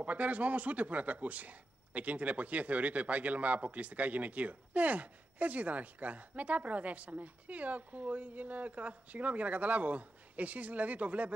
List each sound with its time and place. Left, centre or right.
0.0 s speech: right